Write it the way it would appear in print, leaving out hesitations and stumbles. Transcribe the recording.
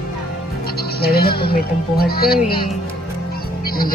Lalo na pag may tampuhan kami.